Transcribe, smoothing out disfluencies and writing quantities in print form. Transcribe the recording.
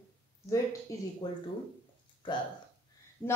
Width is equal to 12.